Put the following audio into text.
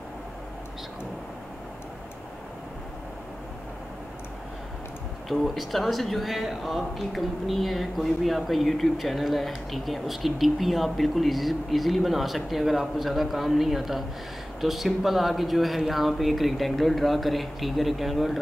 इसको। तो इस तरह से जो है आपकी कंपनी है, कोई भी आपका यूट्यूब चैनल है, ठीक है, उसकी डीपी आप बिल्कुल इजीली बना सकते हैं। अगर आपको ज़्यादा काम नहीं आता तो सिंपल आके जो है यहाँ पे एक रेक्टेंगुलर ड्रा करें, ठीक है। रेक्टेंगुलर।